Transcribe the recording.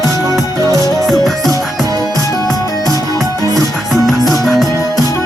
Super, super. Super, super, super.